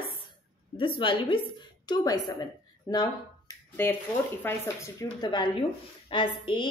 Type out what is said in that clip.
This value is 2 by 7. Now, therefore, if I substitute the value as A